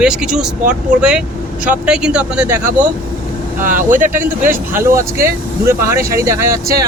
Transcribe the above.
বেশ কিছু স্পট পড়বে, সবটাই কিন্তু আপনাদের দেখাবো। ওয়েদারটা কিন্তু বেশ ভালো আজকে, দূরে পাহাড়ের সারি দেখা যাচ্ছে।